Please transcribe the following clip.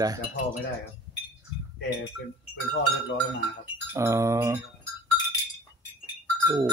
จำพ่อไม่ได้ครับ แต่เป็นพ่อเรียบร้อยมาครับ อ๋อ โอ้